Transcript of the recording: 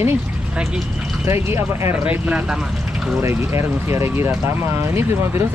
Ini Regi. Regi apa R? Regi Pratama. Oh, Regi R, mesti Regi Ratama. Ini Firman Virus.